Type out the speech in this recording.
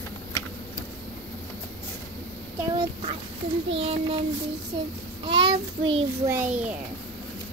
There was pots and pans and dishes everywhere.